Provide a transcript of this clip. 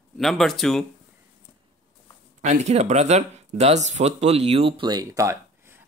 Number 2، عندي كده brother does football you play. طيب.